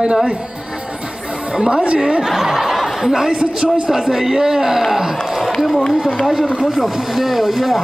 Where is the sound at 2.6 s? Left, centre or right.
Centre.